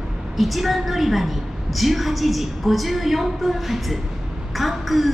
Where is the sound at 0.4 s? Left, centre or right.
Centre.